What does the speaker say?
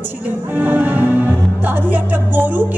ছিলেন, তারই একটা গরুকে।